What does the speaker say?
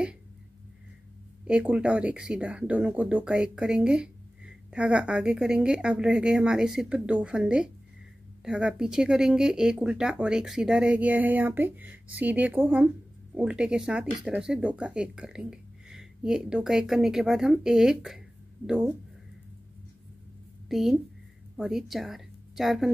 एक उल्टा और एक सीधा, दोनों को दो का एक करेंगे, धागा आगे करेंगे। अब रह गए हमारे सिर्फ दो फंदे, धागा पीछे करेंगे, एक उल्टा और एक सीधा रह गया है यहाँ पे। सीधे को हम उल्टे के साथ इस तरह से दो का एक कर लेंगे। ये दो का एक करने के बाद हम 1 2 3 और ये 4, 4 फंदे।